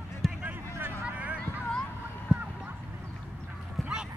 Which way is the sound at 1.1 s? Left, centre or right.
Right.